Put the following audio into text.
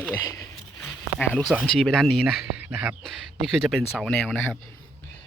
ลูกศรชี้ไปด้านนี้นะครับ นี่คือจะเป็นเสาแนวนะครับ